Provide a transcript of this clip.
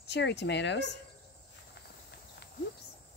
Cherry tomatoes. Oops.